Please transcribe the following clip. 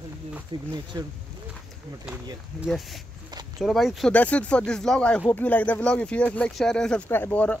Signature material. Yes, चलो भाई, so that's it for this vlog. I hope you like the vlog. If you like, share and subscribe. और।